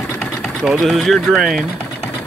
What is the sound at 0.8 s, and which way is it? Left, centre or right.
Speech, centre.